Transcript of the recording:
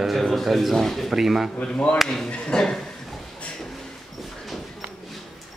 Realizzano prima. Good morning.